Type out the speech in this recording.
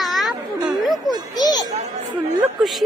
Full ಖುಷಿ.